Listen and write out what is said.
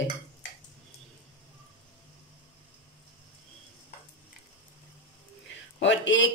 और एक।